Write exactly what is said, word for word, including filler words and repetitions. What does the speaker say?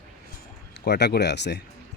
কয়টা করে আছে?